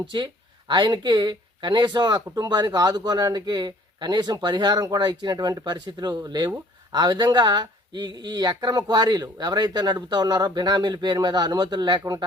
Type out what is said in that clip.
నుంచి ఆయనకి కనీసం ఆ కుటుంబానికి ఆదుకోవడానికి కనీసం పరిహారం కూడా ఇచ్చినటువంటి పరిస్థితులు లేవు. ఆ విధంగా ఈ అక్రమ క్వారీలు ఎవరైతే నడుపుతూ ఉన్నారో బినామీల పేరు మీద అనుమతులు లేకుండా.